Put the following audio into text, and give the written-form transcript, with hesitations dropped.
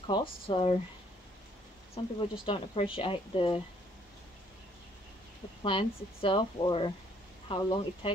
Cost. So some people just don't appreciate the plants itself or how long it takes.